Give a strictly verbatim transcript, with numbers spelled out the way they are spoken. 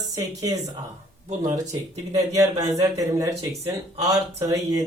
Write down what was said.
sekiz A. Bunları çekti. Bir de diğer benzer terimleri çeksin. Artı yedi.